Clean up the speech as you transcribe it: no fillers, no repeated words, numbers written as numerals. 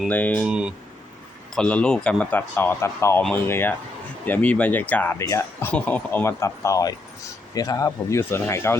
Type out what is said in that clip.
หนึ่ง คนละรูปกันมาตัดต่อตัดต่อมืออย่างเงี้ยเดี๋ยวมีบรรยากาศอย่างเงี้ย เอามาตัดต่ออีกนี่ครับ ผมอยู่สวนอาหารเก้า